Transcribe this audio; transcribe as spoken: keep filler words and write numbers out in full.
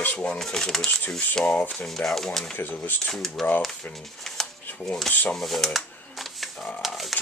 This one because it was too soft, and that one because it was too rough, and some of the uh,